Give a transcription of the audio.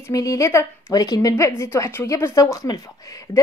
مليلتر، ولكن من بعد زدت واحد شوية باش زوقت من الفوق.